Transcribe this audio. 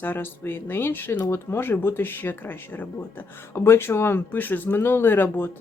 Зараз ви на інший, ну от може бути ще краща робота. Або якщо вам пишуть з минулої роботи,